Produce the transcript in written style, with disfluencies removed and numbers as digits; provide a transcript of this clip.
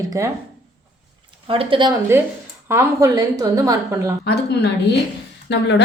இருக்கேன். அடுத்ததாக வந்து arm whole length வந்து மார்க் பண்ணலாம். அதுக்கு முன்னாடி நம்மளோட